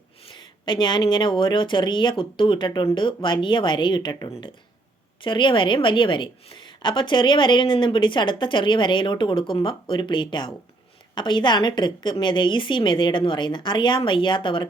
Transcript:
അപ്പം ഞാനിങ്ങനെ ഓരോ ചെറിയ കുത്തും ഇട്ടിട്ടുണ്ട്, വലിയ വരയും ഇട്ടിട്ടുണ്ട്. ചെറിയ വരയും വലിയ വരയും. അപ്പോൾ ചെറിയ വരയിൽ നിന്നും പിടിച്ച് അടുത്ത ചെറിയ വരയിലോട്ട് കൊടുക്കുമ്പം ഒരു പ്ലീറ്റാവും. അപ്പോൾ ഇതാണ് trick, easy method എന്ന് പറയുന്നത്. അറിയാൻ വയ്യാത്തവർക്ക്.